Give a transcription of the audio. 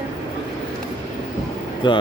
Так.